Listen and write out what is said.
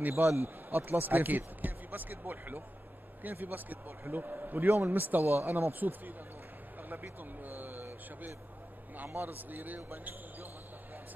نيبال أطلس. كان في basketball حلو، كان في basketball حلو، واليوم المستوى أنا مبسوط فيه لأنه اغلبيتهم شباب من اعمار صغيرة، وبيناتهم اليوم.